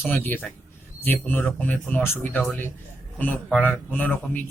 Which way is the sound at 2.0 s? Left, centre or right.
Left.